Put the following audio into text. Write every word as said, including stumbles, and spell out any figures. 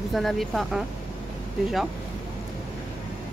Vous en avez pas un, déjà.